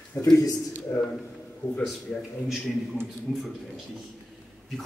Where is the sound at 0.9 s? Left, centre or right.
Left.